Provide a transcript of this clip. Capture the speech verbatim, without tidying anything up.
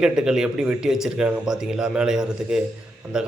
படிக்கட்டுகள் எப்படி வெட்டி வச்சுருக்காங்க பார்த்தீங்களா மேலே ஏறுறதுக்கு. அந்த.